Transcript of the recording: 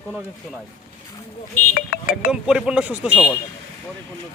কোনো কিছু নাই। একদম পরিপূর্ণ সুস্থ সবল। পরিপূর্ণ।